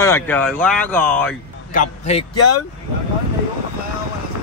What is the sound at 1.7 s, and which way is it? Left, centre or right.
Speech, centre.